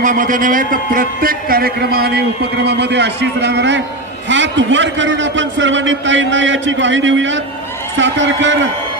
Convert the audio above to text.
मध्ये नव्हे तर प्रत्येक कार्यक्रमा आणि उपक्रमामध्ये अशीच राहणार आहे. हात वर करून आपण सर्वांनी ताईंना याची ग्वाही देऊयात. सातारकर.